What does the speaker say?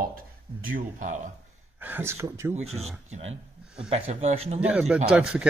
Dual power. It's got dual power. Which is, you know, a better version of multi-power. Yeah, but don't forget.